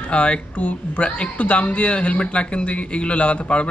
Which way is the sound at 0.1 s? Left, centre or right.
Left.